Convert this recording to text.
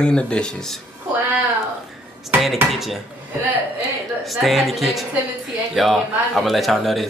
Clean the dishes. Wow. Stay in the kitchen. Stay in the kitchen. Y'all, I'm gonna let y'all know this.